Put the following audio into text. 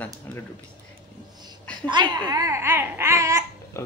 100 rupees.